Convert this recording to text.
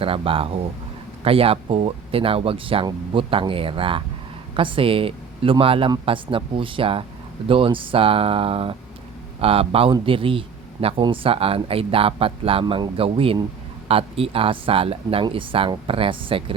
Trabaho. Kaya po tinawag siyang butangera. Kasi lumalampas na po siya doon sa boundary na kung saan ay dapat lamang gawin at iasal ng isang press secretary.